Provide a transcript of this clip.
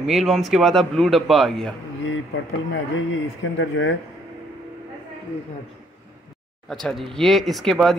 मील worms के बाद अब ब्लू डब्बा आ गया, ये पर्पल में आ गया। ये इसके अंदर जो है, एक मिनट। अच्छा जी, ये इसके बाद।